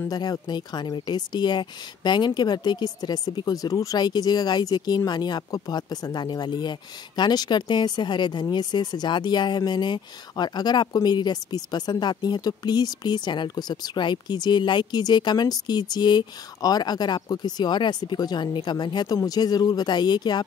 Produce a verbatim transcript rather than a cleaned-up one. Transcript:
सुंदर है उतना ही खाने में टेस्टी है। बैंगन के भरते की इस रेसिपी को ज़रूर ट्राई कीजिएगा गाइस, यकीन मानिए आपको बहुत पसंद आने वाली है। गार्निश करते हैं इसे हरे धनिए से, सजा दिया है मैंने। और अगर आपको मेरी रेसिपीज़ पसंद आती हैं तो please please channel को सब्सक्राइब कीजिए, लाइक कीजिए, कमेंट्स कीजिए। और अगर आपको किसी और रेसिपी को जानने का मन है तो मुझे ज़रूर बताइए कि आप।